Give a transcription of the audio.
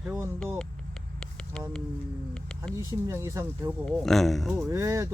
회원도 한 20명 이상 되고 네. 그 외에도.